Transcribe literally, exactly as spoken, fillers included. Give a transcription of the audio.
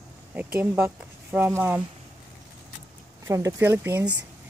I came back from um, from the Philippines.